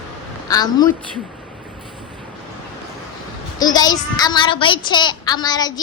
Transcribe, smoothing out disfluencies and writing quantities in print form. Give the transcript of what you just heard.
આ હું છું. તો ગાઈસ, આ મારો ભાઈ છે, આ મારા.